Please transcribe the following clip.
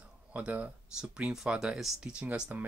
or the Supreme Father is teaching us the